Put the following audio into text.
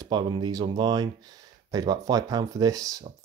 To buy one of these online, paid about £5 for this. I've